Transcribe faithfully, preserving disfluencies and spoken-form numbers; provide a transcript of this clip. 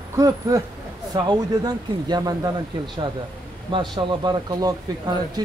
Ko'pi Saudiyadan, keyin Yamandan ham kelishadi. Mashalloh, barakallohu fik. Ana.